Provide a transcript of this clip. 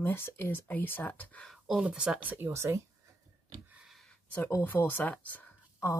This is a set, all of the sets that you'll see. So all four sets are